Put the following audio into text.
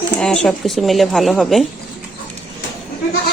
সব কিছু মিলে ভালো হবে।